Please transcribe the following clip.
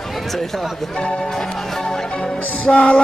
Salah.